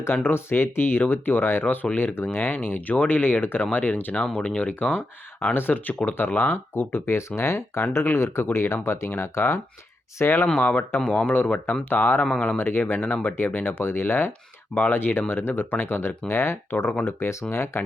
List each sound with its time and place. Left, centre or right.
0.1 s speech: left
3.6 s speech: left
4.1 s speech: centre
4.4 s speech: left
5.5 s speech: left
7.2 s speech: left
10.6 s speech: left